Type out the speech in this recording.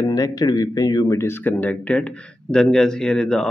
Connected VPN, you may disconnect it. Then guys, here is the